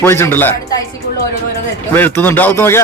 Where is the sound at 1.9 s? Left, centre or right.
Centre.